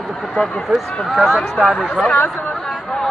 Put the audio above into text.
The photographers from Kazakhstan as well.